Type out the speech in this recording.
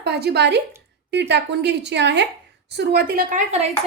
भाजी बारीक ती टाकून घ्यायची आहे. सुरुवातीला काय करायचं?